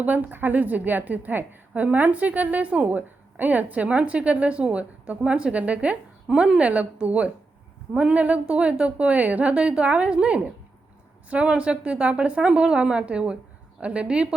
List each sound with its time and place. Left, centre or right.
0.0 s a woman's voice: right